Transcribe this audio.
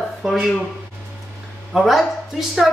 For you. Alright, to start.